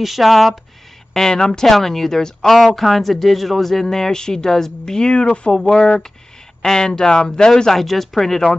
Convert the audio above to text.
shop. And I'm telling you, there's all kinds of digitals in there. She does beautiful work. And those I just printed on.